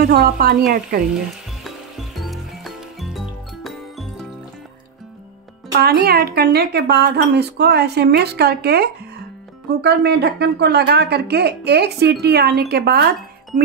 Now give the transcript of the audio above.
थोड़ा पानी ऐड करेंगे। पानी ऐड करने के बाद हम इसको ऐसे मिक्स करके कुकर में ढक्कन को लगा करके एक सीटी आने के बाद।